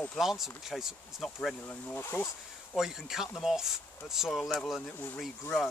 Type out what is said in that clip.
Plants, in which case it's not perennial anymore, of course, or you can cut them off at soil level and it will regrow.